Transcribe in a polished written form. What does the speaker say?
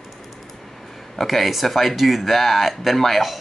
Okay, so if I do that, then my